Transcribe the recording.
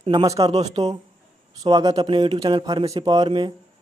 नमस्कार दोस्तों, स्वागत है अपने YouTube channel pharmacy power में।